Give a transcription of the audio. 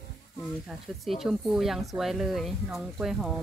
นี่ค่ะ ชุดสีชมพูอย่างสวยเลย น้องกล้วยหอม